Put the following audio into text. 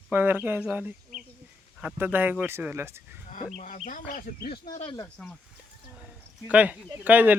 15 काय झाले? आत्ता 10 एक वर्ष झाले असते. जांभळं असे फ्रेश नाही राहिला सामान. काय काय झालं?